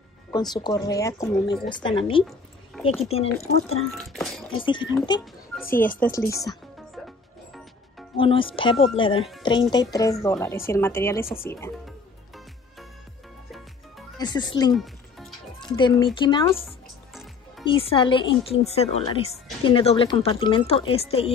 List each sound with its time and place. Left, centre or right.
0.3 s a woman's voice: centre
3.9 s speech: centre
4.6 s a woman's voice: centre
8.2 s a woman's voice: centre
14.1 s speech: centre
14.7 s music: centre
15.6 s a woman's voice: centre
16.6 s music: centre
17.6 s speech: centre